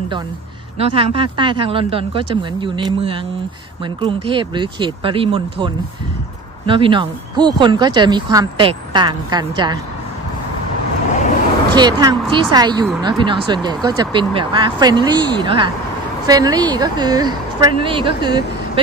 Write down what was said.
ดอนเนาะทางภาคใต้ทางลอนดอนก็จะเหมือนอยู่ในเมืองเหมือนกรุงเทพหรือเขตปริมณฑล เนาะพี่น้องผู้คนก็จะมีความแตกต่างกันจ้ะ เขตทางที่ทรายอยู่เนาะพี่น้องส่วนใหญ่ก็จะเป็นแบบว่า friendly เนาะค่ะ friendly ก็คือ เป็น